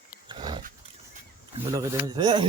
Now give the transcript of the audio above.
Bo loge de.